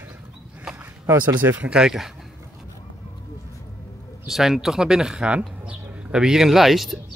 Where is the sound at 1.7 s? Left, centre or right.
Centre.